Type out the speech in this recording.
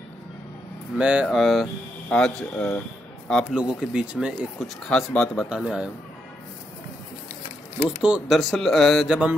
मैं आज आप लोगों के बीच में एक कुछ खास बात बताने आया हूँ। दोस्तों, दरअसल जब हम